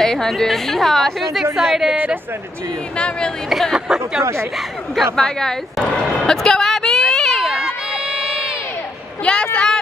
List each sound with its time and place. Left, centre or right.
0.0 s a woman's voice: centre
3.4 s a woman's voice: centre
3.7 s speech: centre
4.2 s speech: right
4.9 s a woman's voice: centre
6.2 s a sound: centre
9.2 s a woman's voice: centre